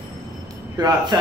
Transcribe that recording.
Right, so.